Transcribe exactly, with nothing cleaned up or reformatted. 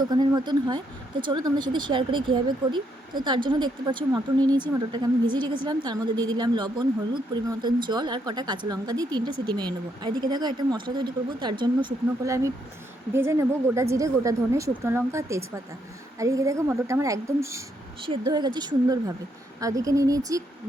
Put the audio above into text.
দোকানের মতন হয়। তো চলো তোমাদের সাথে শেয়ার করে কীভাবে করি। তো তার জন্য দেখতে পাচ্ছ মটর নিয়ে নিয়েছি, মটরটাকে আমি ভিজিয়ে রেখেছিলাম, তার মধ্যে দিয়ে দিলাম লবণ, হলুদ, পরিমাণ মতন জল আর কটা কাঁচা লঙ্কা দিয়ে তিনটে সিটি মেরে নেবো। আর এদিকে দেখো একটা মশলা তৈরি করবো, তার জন্য শুকনো খোলা আমি ভেজে নেবো গোটা জিরে, গোটা ধনে, শুকনো লঙ্কা, তেজপাতা। আর এদিকে দেখো মটরটা আমার একদম সেদ্ধ হয়ে গেছে সুন্দরভাবে। আর এদিকে নিয়ে নিয়েছি।